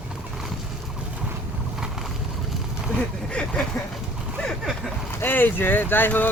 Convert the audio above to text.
এই যে যাই হোক।